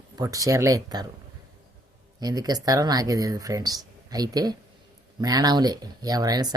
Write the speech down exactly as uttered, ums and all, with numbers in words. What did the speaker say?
పట్టు చీరలే ఇస్తారు. ఎందుకు ఇస్తారో నాకే తెలియదు ఫ్రెండ్స్. అయితే మేడంలే ఎవరైనా సరే.